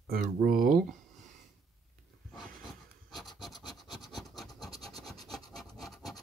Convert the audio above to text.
A roll.